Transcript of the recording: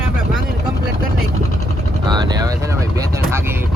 આપણે ભાંગીને કમ્પ્લીટ કરી નાખી. હા, અને હવે છે ને ભાઈ બે ત્રણ આગી.